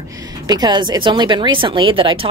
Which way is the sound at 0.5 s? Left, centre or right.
Centre.